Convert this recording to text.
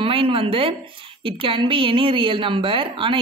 Domain வந்து it can be any real number. ஆனால்